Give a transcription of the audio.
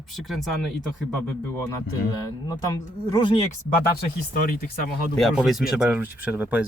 Przykręcany i to chyba by było na tyle. No tam różni badacze historii tych samochodów. różnie Ja powiedz mi, twierdzą. przepraszam, że ci przerwę, powiedz.